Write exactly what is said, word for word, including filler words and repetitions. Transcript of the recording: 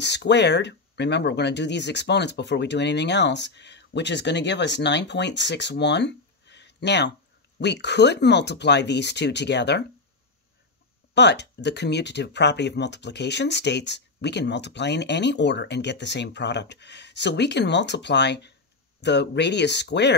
Squared. Remember, we're going to do these exponents before we do anything else, which is going to give us nine point six one. Now, we could multiply these two together, but the commutative property of multiplication states we can multiply in any order and get the same product. So we can multiply the radius squared.